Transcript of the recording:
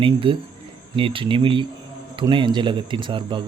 இணைந்து நேற்று நெமிலி துணை அஞ்சலகத்தின் சார்பாக.